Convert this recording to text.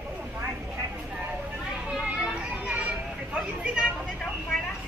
講完先啦，我哋走唔快啦。